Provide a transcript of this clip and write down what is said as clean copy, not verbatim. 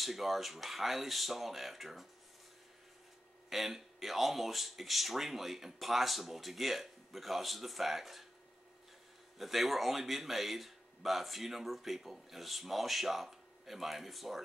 Cigars were highly sought after and almost extremely impossible to get because of the fact that they were only being made by a few number of people in a small shop in Miami, Florida.